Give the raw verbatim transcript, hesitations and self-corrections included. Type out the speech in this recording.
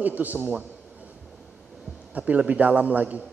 Itu semua. Tapi lebih dalam lagi.